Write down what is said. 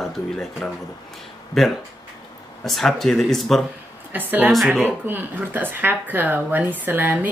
Hadduu Ilahay kala noqdo. Bella, asxaabteeda isbar. Asalaamu calaykum. Horta asxaabka waa nii salaame.